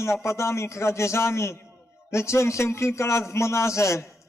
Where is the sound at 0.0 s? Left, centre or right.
Left.